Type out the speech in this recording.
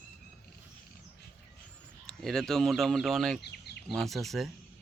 এটা তো মোটামুটি অনেক মাছ আছে।